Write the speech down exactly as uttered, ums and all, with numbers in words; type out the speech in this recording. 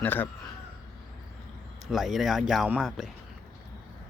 นะครับ ไหลระยะยาวมากเลย